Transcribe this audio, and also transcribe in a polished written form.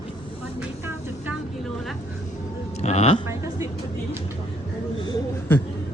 วันนี้ 9.9 กิโลแล้ว อ๋อ ไปก็10พอดี